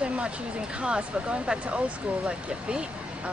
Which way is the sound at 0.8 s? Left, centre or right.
Centre.